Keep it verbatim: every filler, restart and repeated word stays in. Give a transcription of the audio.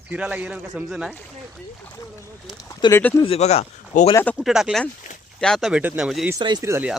फिरायला गेलं का समज नाही. तो लेटेस्ट न्यूज आहे बघा. पोगल्या आता कुठे टाकल्या त्या आता भेटत नाही, म्हणजे इसरा इस्त्री झाली.